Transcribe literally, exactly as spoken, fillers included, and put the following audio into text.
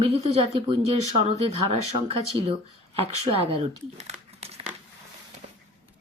সম্মিলিত জাতিপুঞ্জের সনদে ধারার সংখ্যা ছিল একশো এগারোটি।